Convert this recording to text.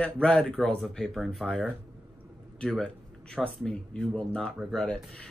Read Girls of Paper and Fire, do it. Trust me, you will not regret it.